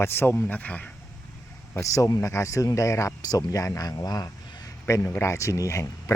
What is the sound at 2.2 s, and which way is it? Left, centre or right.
Speech, left.